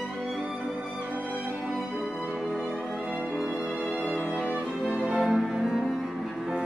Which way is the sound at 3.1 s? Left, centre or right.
Right.